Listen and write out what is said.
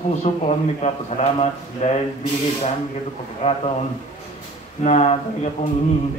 Puso po kami nagpapasalamat dahil binigay sa amin ito pagkakataon na talaga pong hinihintay.